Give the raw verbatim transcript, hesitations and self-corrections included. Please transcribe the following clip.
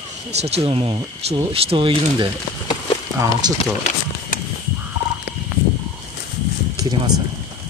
社長もうちょ人いるんで、あのちょっと切りますね。